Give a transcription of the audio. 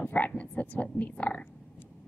Fragments, that's what these are.